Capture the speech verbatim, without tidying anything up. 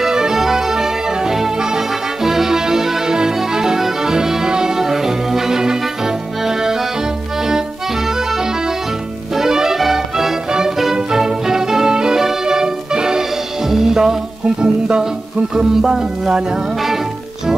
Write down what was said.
쿵덕 쿵쿵덕 금방 아냐.